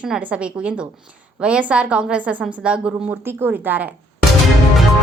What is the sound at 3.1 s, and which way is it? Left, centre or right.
Speech, right.